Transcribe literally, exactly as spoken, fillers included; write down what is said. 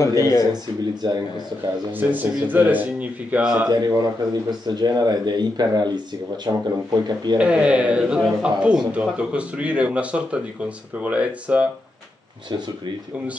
Vuol dire sensibilizzare in questo caso? Nel senso Sensibilizzare che significa... Se ti arriva una cosa di questo genere ed è iperrealistica, facciamo che non puoi capire che è Eh, vero o falso. Appunto, costruire una sorta di consapevolezza, Un senso critico. Un